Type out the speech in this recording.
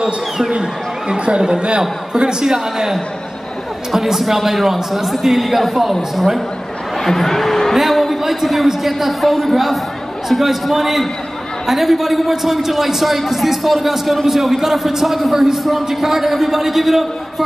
Looks pretty incredible. Now, we're going to see that on Instagram later on, so that's the deal, you got to follow us, all right? Okay. Now, what we'd like to do is get that photograph. So guys, come on in. And everybody, one more time with your lights, sorry, because this photograph's going up as well. We got a photographer who's from Jakarta. Everybody give it up for